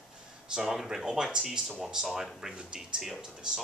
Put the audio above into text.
So I'm going to bring all my t's to one side and bring the dt up to this side.